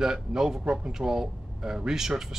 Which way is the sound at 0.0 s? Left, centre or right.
Centre.